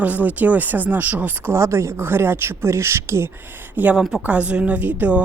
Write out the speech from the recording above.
Розлетілися з нашого складу, як гарячі пиріжки. Я вам показую на відео.